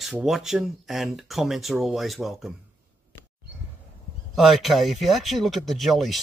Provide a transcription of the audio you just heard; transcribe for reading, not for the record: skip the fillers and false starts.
For watching, and comments are always welcome. Okay, if you actually look at the Jollee